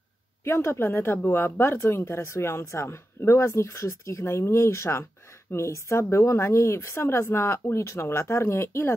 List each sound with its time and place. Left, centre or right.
0.4 s speech: left